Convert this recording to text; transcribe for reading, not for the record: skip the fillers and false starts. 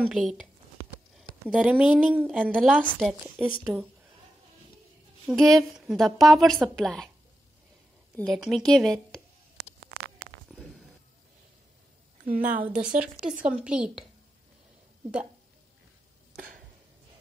Complete. The remaining and the last step is to give the power supply. Let me give it. Now the circuit is complete. The